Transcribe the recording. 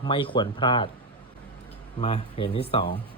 ไม่ควรพลาด มาเหรียญที่สอง